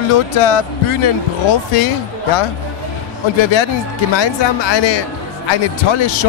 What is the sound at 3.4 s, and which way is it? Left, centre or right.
A man's voice, left.